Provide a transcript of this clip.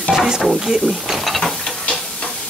She's gonna get me.